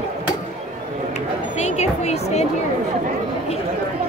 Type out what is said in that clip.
I think if we stand here.